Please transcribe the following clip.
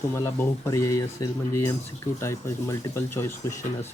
तुम्हाला बहुपर्यायी असेल, म्हणजे MCQ type, multiple choice question असेल.